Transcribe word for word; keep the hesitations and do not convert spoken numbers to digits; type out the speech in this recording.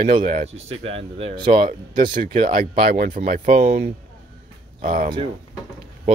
I know that. So you stick that into there. So uh, this is, I buy one for my phone. Um, Two. Well,